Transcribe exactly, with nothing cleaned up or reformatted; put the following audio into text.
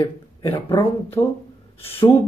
Era pronto subito.